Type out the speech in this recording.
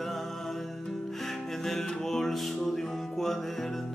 En el bolso de un cuaderno.